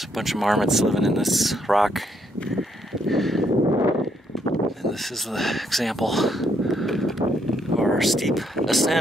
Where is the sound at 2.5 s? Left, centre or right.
Centre.